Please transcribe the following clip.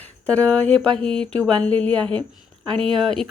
तर हे पाही ट्यूब आणलेली आहे आणि.